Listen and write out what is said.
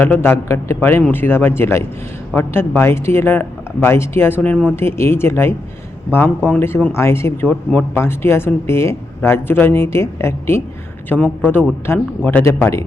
দাগ কাটতে পারে মুর্শিদাবাদ জেলায়। অর্থাৎ 22টি জেলার 22টি আসনের মধ্যে এই জেলায় বাম, কংগ্রেস এবং আইএসএফ জোট মোট 5টি আসন পেয়ে রাজ্য রাজনীতিতে একটি চমকপ্রদ উত্থান ঘটাতে পারে।